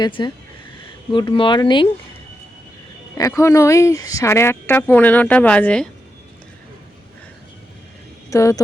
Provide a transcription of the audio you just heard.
গেছে। Good morning. এখন ওই 8:30 8:45 বাজে। তো।